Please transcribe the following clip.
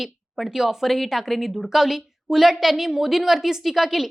पण ती ऑफरही ठाकरेंनी धुडकावली. उलट त्यांनी मोदींवरतीच टीका केली.